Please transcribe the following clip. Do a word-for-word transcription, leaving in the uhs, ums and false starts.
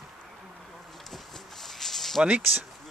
War nix.